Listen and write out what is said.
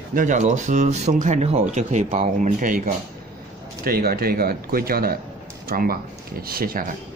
六角螺丝松开之后，就可以把我们这一个硅胶的转把给卸下来。